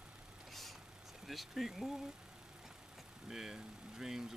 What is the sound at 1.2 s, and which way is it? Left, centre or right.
Speech, centre.